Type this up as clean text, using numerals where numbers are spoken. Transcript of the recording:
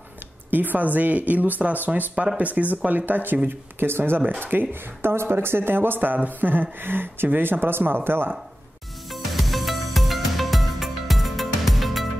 E fazer ilustrações para pesquisa qualitativa de questões abertas, ok? Então, espero que você tenha gostado. Te vejo na próxima aula. Até lá!